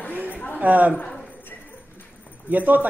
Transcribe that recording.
Je to.